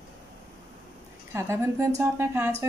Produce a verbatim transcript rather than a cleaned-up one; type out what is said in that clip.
ค่ะถ้าเพื่อนๆชอบนะคะช่วย